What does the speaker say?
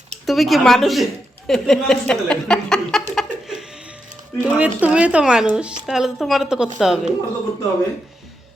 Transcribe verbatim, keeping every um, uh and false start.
তুমি কি মানুষ? তুমি মানুষ না তাহলে? তুমি তুমি তুমি তো মানুষ, তাহলে তো তোমারও তো করতে হবে। তোমার তো করতে হবে।